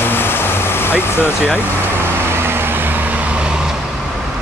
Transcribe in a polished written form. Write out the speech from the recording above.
8:38.